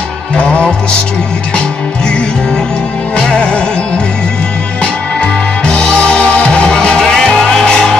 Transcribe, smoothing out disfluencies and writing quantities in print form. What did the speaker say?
Off the street, you and me. And when the daylight.